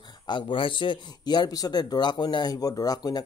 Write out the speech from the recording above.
আগবঢ়াইছে। ইয়াৰ পিছতে দৰা কইনা আহিব। দৰা কইনাক।